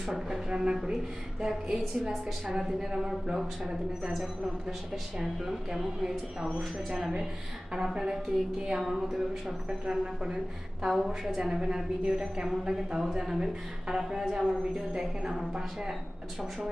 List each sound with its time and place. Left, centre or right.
0.1 s a woman's voice: centre
0.5 s a woman's voice: centre
5.2 s a woman's voice: centre
7.9 s a woman's voice: centre
12.0 s a woman's voice: right